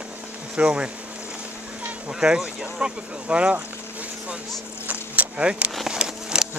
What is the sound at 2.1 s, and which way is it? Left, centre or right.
Speech, centre.